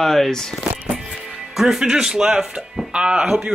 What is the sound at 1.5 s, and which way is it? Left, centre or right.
A man's voice, centre.